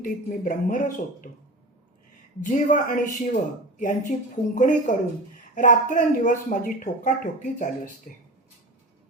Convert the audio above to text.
मी ब्रह्मरस ओततो. जीव आणि शिव यांची फुंकणी करून रात्रंदिवस माझी ठोकाठोकी चालू असते.